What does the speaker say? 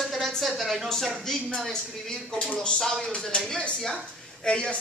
Etcétera, etcétera, y no ser digna de escribir como los sabios de la iglesia, ella.